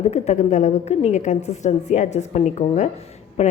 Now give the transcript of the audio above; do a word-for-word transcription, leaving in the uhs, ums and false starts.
அதுக்கு தகுந்த அளவுக்கு நீங்கள் கன்சிஸ்டன்சியை அட்ஜஸ்ட் பண்ணிக்கோங்க. இப்போ நான்.